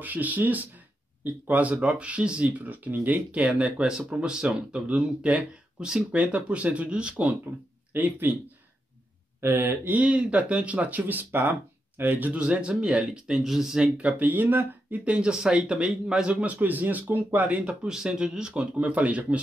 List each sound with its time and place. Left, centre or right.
0.0 s speech: right
7.9 s mantra: right
9.4 s mantra: right
9.9 s speech: centre
12.0 s mantra: right
12.4 s a man's voice: centre
13.4 s a man's voice: centre
13.9 s speech: right
15.0 s a man's voice: centre
17.8 s a man's voice: centre